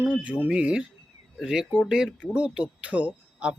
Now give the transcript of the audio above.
জমির রেকর্ডের পুরো তথ্য।